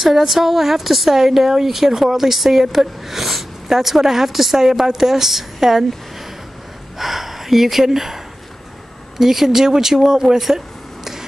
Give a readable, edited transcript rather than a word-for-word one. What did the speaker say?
So that's all I have to say now. You can't hardly see it, but that's what I have to say about this. And you can do what you want with it.